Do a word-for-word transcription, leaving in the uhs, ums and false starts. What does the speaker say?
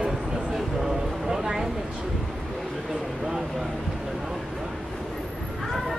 L C.